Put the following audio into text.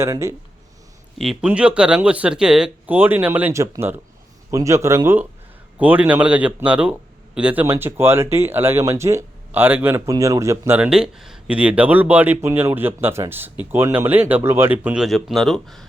అండి. ఈ పుంజు యొక్క రంగు వచ్చేసరికి కోడి నెమలి అని చెప్తున్నారు. పుంజు యొక్క రంగు కోడి నెమలిగా చెప్తున్నారు. ఇదైతే మంచి క్వాలిటీ, అలాగే మంచి ఆరోగ్యమైన పుంజు అని కూడా చెప్తున్నారండి. ఇది డబుల్ బాడీ పుంజు అని కూడా చెప్తున్నారు ఫ్రెండ్స్. ఈ కోడి నెమలి డబుల్ బాడీ పుంజుగా చెప్తున్నారు.